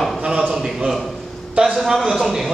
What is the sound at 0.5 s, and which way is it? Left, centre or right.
A man's voice, centre.